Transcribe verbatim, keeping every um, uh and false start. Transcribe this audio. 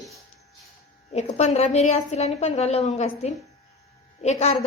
एक पंधरा मिरी असतील आणि पंधरा लवंग असतील. एक अर्धा.